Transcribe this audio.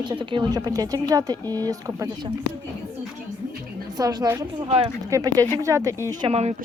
Це такий лучше пакетик взяти і скупитися. Саш, знаєш, що предлагаю? Такий пакетик взяти і ще мамі.